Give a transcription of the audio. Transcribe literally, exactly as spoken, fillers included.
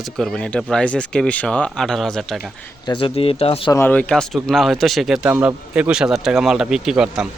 করবেন। এটা price SKB সহ আঠারো হাজার টাকা। এটা যদি ট্রান্সফরমার ওই কাজটুক না হয়তো সেক্ষেত্রে আমরা একুশ হাজার টাকা মালটা বিক্রি করতাম।